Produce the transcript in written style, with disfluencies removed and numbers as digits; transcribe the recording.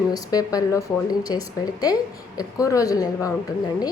News పేపర్లో folding చేసి పెడితే ఎక్కువ రోజులు నిల్వ ఉంటుందండి.